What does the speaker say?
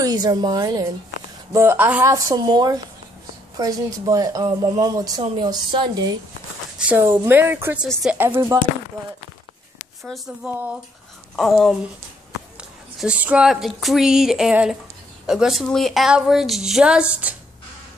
These are mine, but I have some more presents, but my mom will tell me on Sunday. So Merry Christmas to everybody. But first of all, subscribe to Creed and Aggressively Average. Just.